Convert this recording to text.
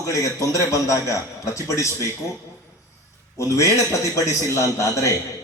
ಗಳಿಗೆ ತೊಂದರೆ ಬಂದಾಗ ಪ್ರತಿಭಟಿಸಬೇಕು. ಒಂದು ವೇಳೆ ಪ್ರತಿಭಟಿಸಿಲ್ಲ ಅಂತ ಆದರೆ.